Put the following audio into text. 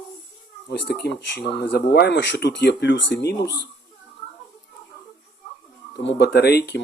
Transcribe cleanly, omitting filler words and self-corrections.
Ось таким чином. Не забуваємо, що тут є плюс і мінус. Тому батарейки.